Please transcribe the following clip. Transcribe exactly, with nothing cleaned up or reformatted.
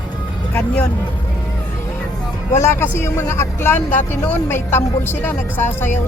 Canyon. Wala kasi yung mga Aklan. Dati noon may tambol sila, nagsasayaw.